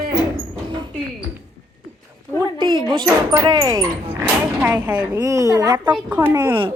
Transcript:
পুটি গোসল করে। হাই হাই হাই রে, এতক্ষণে।